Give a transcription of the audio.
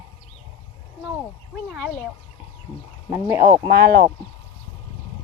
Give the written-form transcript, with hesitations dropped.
โน่วิ่งหายไปแล้ว มันไม่ออกมาหรอก